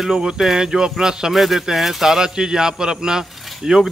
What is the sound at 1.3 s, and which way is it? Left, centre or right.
Speech, centre.